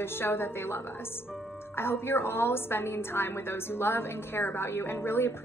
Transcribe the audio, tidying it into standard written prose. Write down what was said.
Show that they love us. I hope you're all spending time with those who love and care about you and really appreciate.